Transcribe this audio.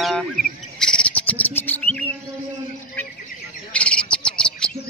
Tentukan pilihan kalian.